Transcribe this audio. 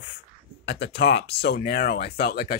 At the top so narrow, I felt like I